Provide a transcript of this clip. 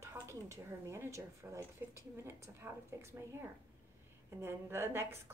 Talking to her manager for like 15 minutes of how to fix my hair. And then the next